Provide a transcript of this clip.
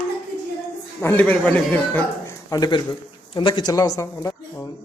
അണ്ടിപ്പരിപ്പ്, അണ്ടിപ്പരിപ്പ്, അണ്ടിപ്പരിപ്പ്. എന്താ കിച്ചണിലെ അവസ്ഥ?